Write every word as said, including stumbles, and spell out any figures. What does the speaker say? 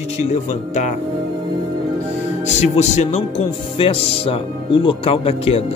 Te levantar se você não confessa o local da queda.